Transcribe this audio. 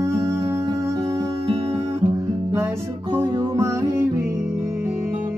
Lai sukhoyu maiwi.